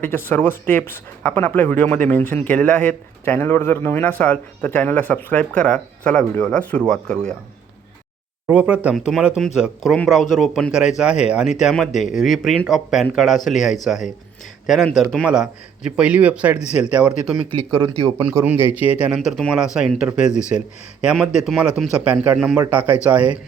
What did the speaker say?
सर्व स्टेप्स आपण आपल्या व्हिडिओमध्ये मेन्शन केलेल्या आहेत. चॅनलवर जर नवीन असाल तर चॅनलला सबस्क्राईब करा. चला, व्हिडिओला सुरुवात करूया. सर्वप्रथम तुम्हाला तुमचं Chrome browser open करायचं आहे आणि त्यामध्ये reprint of pan card असं लिहायचं आहे. त्यानंतर तुम्हाला जी पहिली वेबसाईट दिसेल, त्यावरती तुम्ही क्लिक करून ती ओपन करून घ्यायची आहे. त्यानंतर तुम्हाला असा इंटरफेस दिसेल. यामध्ये तुम्हाला तुमचा pan card number टाकायचा आहे.